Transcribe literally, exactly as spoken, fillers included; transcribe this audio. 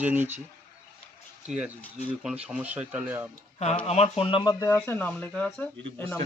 নিয়েছি, ঠিক আছে। যদি কোনো সমস্যা হয় তাহলে আপ- হ্যাঁ, আমার ফোন নাম্বার দেওয়া আছে, নাম লেখা আছে। এই যদি বুঝতে।